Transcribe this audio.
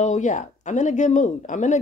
So yeah, I'm in a good mood. I'm in a